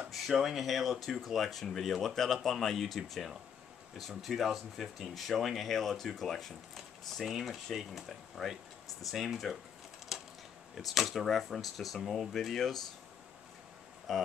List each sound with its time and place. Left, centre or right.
0.3 s speech: centre
10.1 s a sound: centre
10.7 s speech: centre
12.3 s speech: centre
14.1 s speech: centre